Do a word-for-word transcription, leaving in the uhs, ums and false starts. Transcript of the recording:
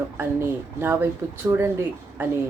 అని నా వైపు చూడండి అని.